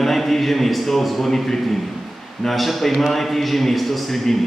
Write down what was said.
Najtežje mesto v zgornji tretjini, naša pa ima najtežje mesto v sredini.